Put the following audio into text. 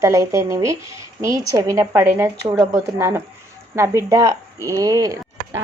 వార్తలైతేనేవి నీ చెవిన పడిన చూడబోతున్నాను. నా బిడ్డ ఏ.